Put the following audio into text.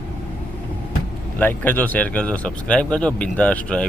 Like કરજો, share કરજો, subscribe કરજો. બિંદાસ ડ્રાઈવ.